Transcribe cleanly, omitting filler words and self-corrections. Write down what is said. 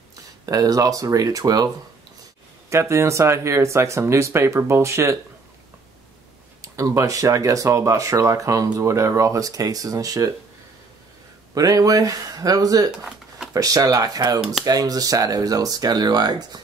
That is also rated 12. Got the inside here, it's like some newspaper bullshit. And a bunch of shit, I guess, all about Sherlock Holmes or whatever, all his cases and shit. But anyway, that was it for Sherlock Holmes, Games of Shadows, old scallywags.